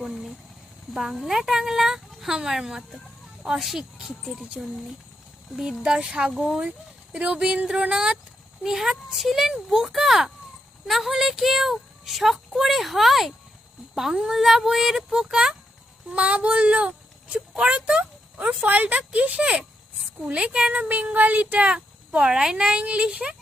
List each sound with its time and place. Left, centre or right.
0.1 s a sound: centre
0.9 s a child's voice: centre
18.6 s speech: right; by 20.7 s centre
20.7 s speech: right